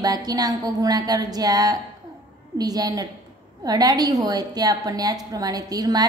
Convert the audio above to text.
બાકીના અંકો ગુણાકાર જ્યાં ડિઝાઇન અડાડી હોય ત્યાં આપણને આ જ પ્રમાણે તીર મારી.